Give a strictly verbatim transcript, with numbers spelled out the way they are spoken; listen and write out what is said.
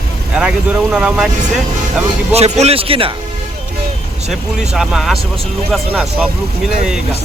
এর আগে ধরে ওনারা মার দিছে এবং কি বলছে- সে পুলিশ কিনা? সে পুলিশ, আমার আশেপাশের লোক আছে না, সব লোক মিলে এই কাজ।